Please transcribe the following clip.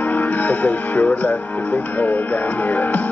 But they sure left a big hole down here.